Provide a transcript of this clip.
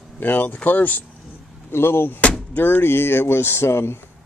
Now the car's a little dirty. It was